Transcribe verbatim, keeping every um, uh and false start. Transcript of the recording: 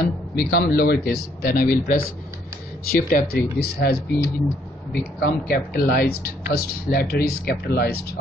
Become lowercase. Then I will press Shift F three. This has been become capitalized. First letter is capitalized.